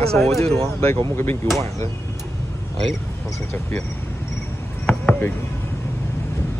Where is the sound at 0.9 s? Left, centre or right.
Left.